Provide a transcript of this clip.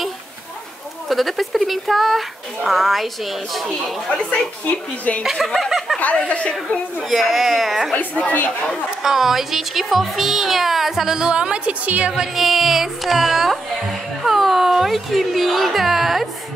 Tô doida pra experimentar. Ai, gente. Olha essa equipe, gente. Cara, eu já chego com... Yeah. Olha isso daqui. Ai, gente, que fofinhas. A Lulu ama a titia Vanessa. Ai, que lindas.